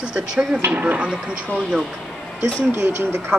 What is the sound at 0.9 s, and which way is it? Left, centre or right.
Speech, right.